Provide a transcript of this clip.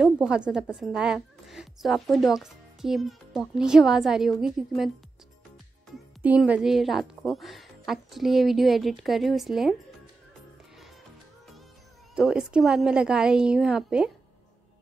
बहुत ज़्यादा पसंद आया। सो आपको डॉग्स की भौंकने की आवाज़ आ रही होगी क्योंकि मैं 3 बजे रात को एक्चुअली ये वीडियो एडिट कर रही हूँ इसलिए। तो इसके बाद मैं लगा रही हूँ यहाँ पे।